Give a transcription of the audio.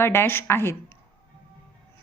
Dash आहेत.